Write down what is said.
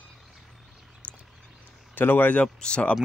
चलो गाइस अब अपने।